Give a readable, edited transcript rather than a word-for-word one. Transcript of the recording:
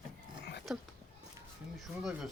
Şimdi şunu da göster.